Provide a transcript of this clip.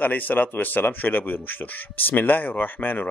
Aleyhisselatü Vesselam şöyle buyurmuştur. Bismillahirrahmanirrahim.